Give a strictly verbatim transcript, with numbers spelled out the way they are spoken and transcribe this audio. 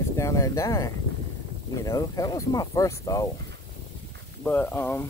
Down there dying. You know, that was my first thought. But, um,